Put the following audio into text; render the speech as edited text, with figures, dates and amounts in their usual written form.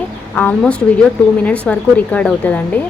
Almost video 2 minutes వరకు record అవుతుందండి.